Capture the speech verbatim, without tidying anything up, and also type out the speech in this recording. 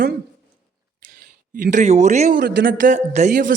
இன்றைய ஒரே ஒரு தினத்தை தயவு.